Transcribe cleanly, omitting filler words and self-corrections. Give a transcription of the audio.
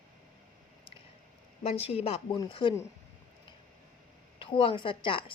บัญชีบาปบุญขึ้น ถ่วงสัจจะ